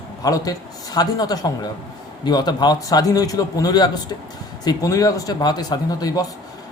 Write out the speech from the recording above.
ভারতের স্বাধীনতা সংগ্রাম দিবস, অর্থাৎ ভারত স্বাধীন হয়েছিল 15ই আগস্টে, সেই 15ই আগস্টে ভারতের স্বাধীনতা দিবস।